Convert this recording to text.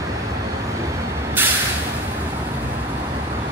(no speech)